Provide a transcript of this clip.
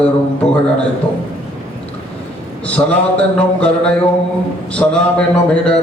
புகழ் அனைத்தும். சலாத் என்னும் கருணையும் சலாம் என்னும்.